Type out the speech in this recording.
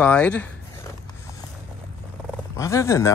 Side. Other than that,